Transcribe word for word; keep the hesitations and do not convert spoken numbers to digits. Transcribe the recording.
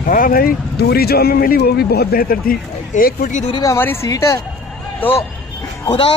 हाँ भाई, दूरी जो हमें मिली वो भी बहुत बेहतर थी। एक फुट की दूरी पे हमारी सीट है, तो खुदा।